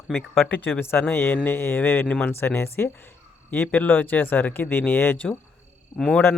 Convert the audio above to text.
మీకు పట్టి చూపిస్తాను ఏవేవి ఎన్ని మంత్స్ అనేసి. ఈ పిల్ల వచ్చేసరికి దీని ఏజ్ 3.